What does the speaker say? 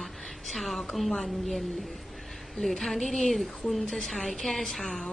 เช้ากลางวันเย็นหรือทางที่ดีหรือคุณจะใช้แค่เช้า